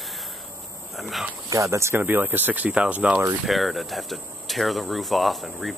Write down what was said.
God, that's going to be like a $60,000 repair to have to tear the roof off and